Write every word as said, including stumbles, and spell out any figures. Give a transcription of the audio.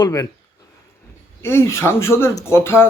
বলবেন? এই সাংসদের কথা।